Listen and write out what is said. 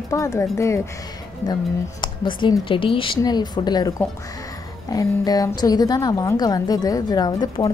அது வந்து இந்த முஸ்லீம் ட்ரெடிஷ்னல் ஃபுட்டில் இருக்கும். அண்டு ஸோ இதுதான் நான் வாங்க வந்தது. இது நான் வந்து போன